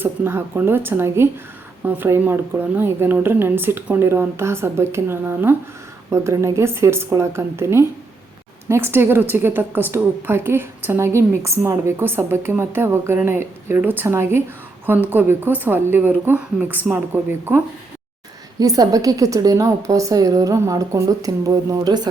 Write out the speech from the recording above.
ಸೊಪ್ಪನ್ನ ಹಾಕ್ಕೊಂಡು ಚೆನ್ನಾಗಿ ಫ್ರೈ ಮಾಡ್ಕೊಳ್ಳೋಣ. ಈಗ ನೋಡ್ರಿ, ನೆನೆಸಿಟ್ಕೊಂಡಿರುವಂತಹ ಸಬ್ಬಕ್ಕಿನ ನಾನು ಒಗ್ಗರಣೆಗೆ ಸೇರಿಸ್ಕೊಳಕಂತೀನಿ. ನೆಕ್ಸ್ಟ್ ಈಗ ರುಚಿಗೆ ತಕ್ಕಷ್ಟು ಉಪ್ಪು ಹಾಕಿ ಚೆನ್ನಾಗಿ ಮಿಕ್ಸ್ ಮಾಡಬೇಕು. ಸಬ್ಬಕ್ಕಿ ಮತ್ತು ಒಗ್ಗರಣೆ ಎರಡೂ ಚೆನ್ನಾಗಿ ಹೊಂದ್ಕೋಬೇಕು. ಸೊ ಅಲ್ಲಿವರೆಗೂ ಮಿಕ್ಸ್ ಮಾಡ್ಕೋಬೇಕು. ಈ ಸಬ್ಬಕ್ಕಿ ಕಿಚಡಿನ ಉಪವಾಸ ಇರೋರು ಮಾಡಿಕೊಂಡು ತಿನ್ಬೋದು ನೋಡ್ರಿ.